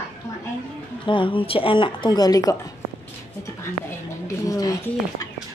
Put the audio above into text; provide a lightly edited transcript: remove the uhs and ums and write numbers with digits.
Lah, wong cek enak tunggali kok. Dadi pantai ndi iki ya.